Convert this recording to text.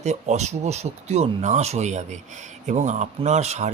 অশুভ শক্তিও নাশ হয়ে যাবে এবং আপনার।